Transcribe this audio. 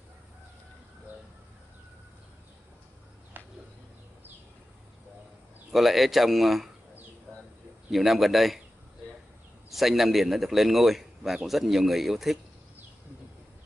Có lẽ trong nhiều năm gần đây, sanh Nam Điền đã được lên ngôi và cũng rất nhiều người yêu thích.